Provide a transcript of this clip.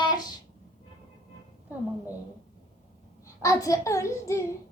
Tamam baby. Atı öldü.